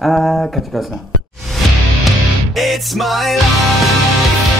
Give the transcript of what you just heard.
Catch you guys now. It's my life.